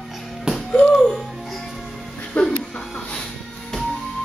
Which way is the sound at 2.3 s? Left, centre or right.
Left.